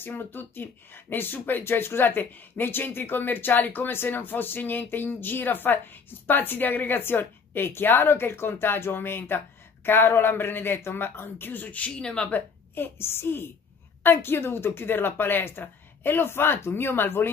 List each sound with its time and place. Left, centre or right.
0.0 s speech: left